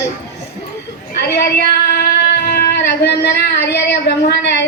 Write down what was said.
Hari Hariya Raghunandana, Hari Hariya Brahmanda.